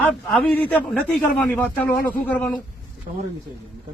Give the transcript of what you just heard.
આવી રીતે નથી કરવાની વાત. ચાલો હાલો, શું કરવાનું? તમારો વિષય છે.